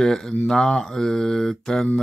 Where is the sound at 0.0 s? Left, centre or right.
Centre.